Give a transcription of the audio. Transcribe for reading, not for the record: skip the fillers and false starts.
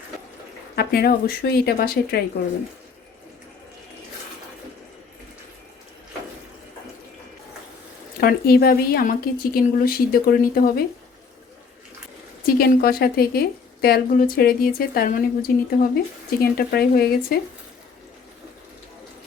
আপনারা অবশ্যই এটা বাসায় ট্রাই করবেন। কারণ এইভাবেই আমাকে চিকেনগুলো সিদ্ধ করে নিতে হবে। চিকেন কষা থেকে তেলগুলো ছেড়ে দিয়েছে, তার মানে বুঝে নিতে হবে চিকেনটা প্রায় হয়ে গেছে।